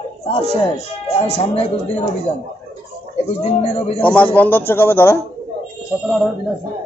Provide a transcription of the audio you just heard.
চাপ শেষ, আর সামনে 21 দিনের অভিযান, 21 দিনের অভিযান। ও মাছ বন্ধ হচ্ছে কবে ধরা? 17-18 দিন আছে।